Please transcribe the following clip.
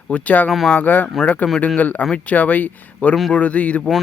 உற்சாகமாக முழக்கமிடுங்கள். அமித்ஷாவை வரும்பொழுது இதுபோன்ற.